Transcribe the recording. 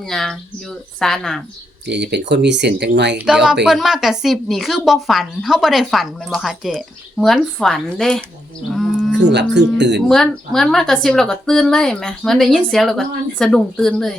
หญ้าอยู่สระน้ำ เจ๊จะเป็นคนมีเส้นจักหน่อย แต่ว่า เดี๋ยวไป เพิ่นมากระซิบนี่คือบ่ฝันเฮาบ่ได้ฝันแม่นบ่คะเจ๊ เหมือนฝันเด้ ครึ่งหลับครึ่งตื่น เหมือนมากระซิบเราก็ตื่นเลยแหมเหมือนได้ยินเสียงเราก็สะดุ้งตื่นเลย